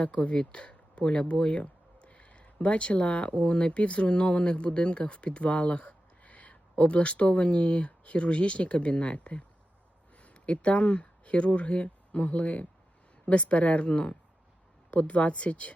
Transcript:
Від поля бою. Бачила у напівзруйнованих будинках в підвалах облаштовані хірургічні кабінети. І там хірурги могли безперервно по 20.